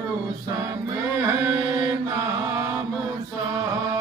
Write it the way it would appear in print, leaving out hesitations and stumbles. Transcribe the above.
संग है नाम।